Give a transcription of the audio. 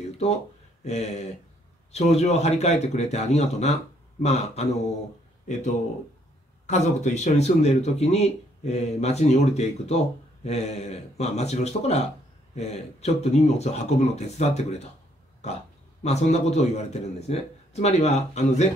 いうと、障子を張り替えてくれてありがとな。まあ、家族と一緒に住んでいる時に、町に降りていくと、まあ、町の人から、ちょっと荷物を運ぶの手伝ってくれとか、まあ、そんなことを言われてるんですね。つまりは、